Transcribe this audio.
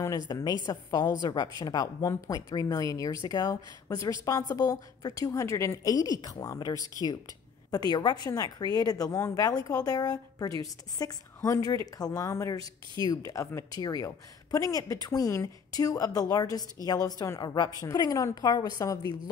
Known as the Mesa Falls eruption about 1.3 million years ago, was responsible for 280 kilometers cubed. But the eruption that created the Long Valley Caldera produced 600 kilometers cubed of material, putting it between two of the largest Yellowstone eruptions, putting it on par with some of the